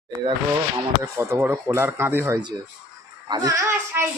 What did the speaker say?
এই দেখো আমাদের কত বড় কোলার কাঁদি হয়েছে। আদি।